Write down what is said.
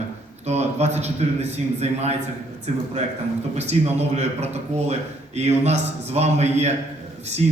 Хто 24 на 7 займається цими проектами, хто постійно оновлює протоколи. І у нас з вами є всі.